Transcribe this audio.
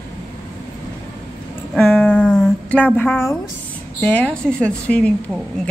Clubhouse. There is a swimming pool.